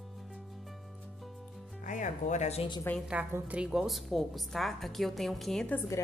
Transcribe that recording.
Aí agora a gente vai entrar com trigo aos poucos, tá? Aqui eu tenho 500